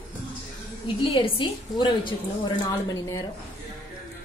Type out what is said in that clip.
இட்லி அரிசி ஊற வச்சுக்கணும் ஒரு 4 மணி நேரம்.